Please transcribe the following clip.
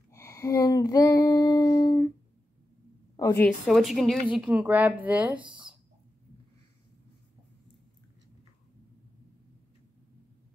And then, oh geez, so what you can do is you can grab this.